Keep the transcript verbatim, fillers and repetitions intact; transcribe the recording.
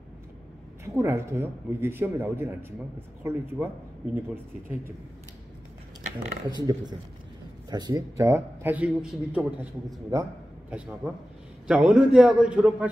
참고로 알아둬요. 뭐 이게 시험에 나오진 않지만 그래서 college와 university의 차이점. 자, 다시 이제 보세요. 다시 자, 다시 육십이 쪽을 다시 보겠습니다. 다시 봐봐. 자, 어느 대학을 졸업하시